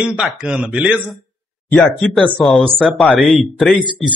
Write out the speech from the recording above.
Bacana, beleza? E aqui, pessoal, eu separei três